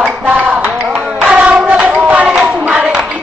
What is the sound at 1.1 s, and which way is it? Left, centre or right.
Music, centre.